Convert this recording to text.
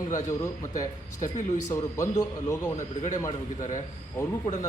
ರಾಜ್ ಅವರು ಮತ್ತು Steffi Louis ಅವರು ಬಂದು ಲೋಗೋವನ್ನು ಬಿಡುಗಡೆ ಮಾಡಿ ಹೋಗಿದ್ದಾರೆ. ಅವ್ರಿಗೂ ಕೂಡ.